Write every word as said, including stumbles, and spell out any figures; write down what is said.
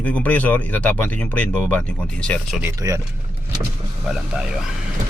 Yung compressor, itatapon natin yung freon, bababa natin yung condenser. So dito yan. Balang tayo.